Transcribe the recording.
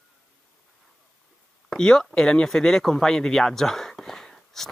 Io e la mia fedele compagna di viaggio.